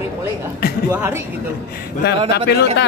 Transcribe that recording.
Boleh nggak? 2 hari gitu. Tar, tapi lu Tar.